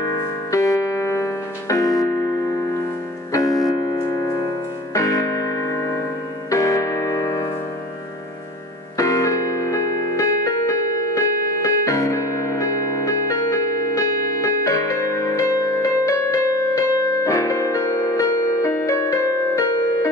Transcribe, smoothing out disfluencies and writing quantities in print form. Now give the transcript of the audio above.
(no speech)